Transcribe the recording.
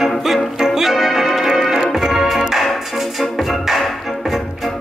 ほいほい。